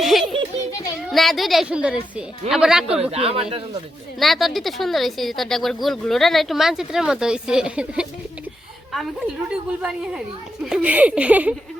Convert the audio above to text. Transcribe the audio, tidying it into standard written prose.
না, দুইটাই সুন্দর হয়েছে। আবার রাগ করবো কি আমি? না, তোর তো সুন্দর হয়েছে, তোর একবার গোল গোল, ওটা না একটু মানচিত্রের মতো হয়েছে। আমি খালি রুটি গুল বানিয়ে হারি।